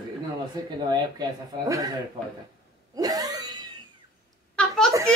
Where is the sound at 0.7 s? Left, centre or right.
Centre.